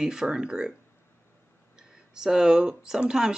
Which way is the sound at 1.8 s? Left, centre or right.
Centre.